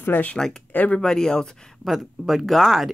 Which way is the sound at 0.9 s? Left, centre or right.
Centre.